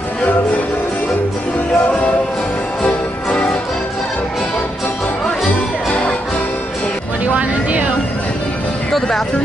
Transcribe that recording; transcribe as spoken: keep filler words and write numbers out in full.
What do you want to do? Go to the bathroom.